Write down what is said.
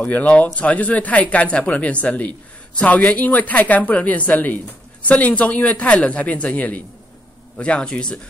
原喽，草原就是因为太干才不能变森林，草原因为太干不能变森林，森林中因为太冷才变针叶林，有这样的趋势。